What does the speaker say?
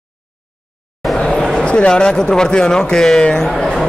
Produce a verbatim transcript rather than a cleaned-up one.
Sí, la verdad que otro partido, ¿no? Que,